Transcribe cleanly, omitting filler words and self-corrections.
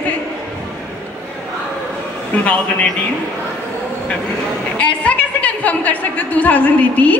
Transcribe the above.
2018। ऐसा कैसे कंफर्म कर सकते हो 2018?